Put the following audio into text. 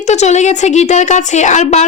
তো চলে গেছে গীতার কাছে আর।